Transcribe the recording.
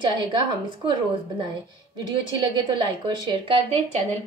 चाहेगा हम इसको रोज़ बनाएं। वीडियो अच्छी लगे तो लाइक और शेयर कर दें। चैनल।